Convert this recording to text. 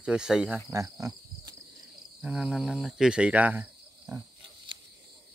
Chưa xì thôi nè, nó chưa xì ra.